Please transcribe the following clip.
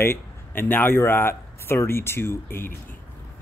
And now you're at 3280.